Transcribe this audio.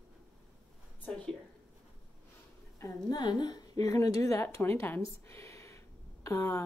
to here. And then you're gonna do that 20 times.